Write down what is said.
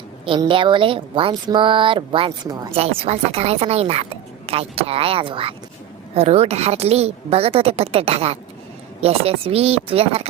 India बोले, "Once more, once more." जयस्वालचा करायचा नाही नाद. काय खेळाय आज वाघ. रूट, हार्टली बघत होते फक्त ढगात. यशस्वी तुझ्यासारखा.